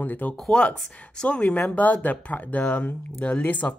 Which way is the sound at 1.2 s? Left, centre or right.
Left.